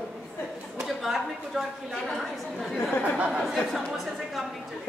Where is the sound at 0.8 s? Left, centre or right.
Centre.